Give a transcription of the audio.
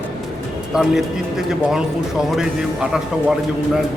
তার নেতৃত্বে যে বহরমপুর শহরে যে 28টা ওয়ার্ডে যে উন্নয়ন।